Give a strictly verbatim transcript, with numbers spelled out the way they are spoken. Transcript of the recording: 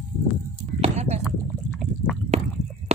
என்ன பேசுறது?